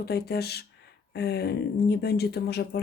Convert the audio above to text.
Tutaj też nie będzie to może